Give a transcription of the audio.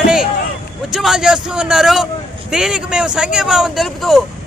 ఉద్యమాలు చేస్తూ ఉన్నారు. దీనికి మేము సంఘీభావం తెలుపుతూ.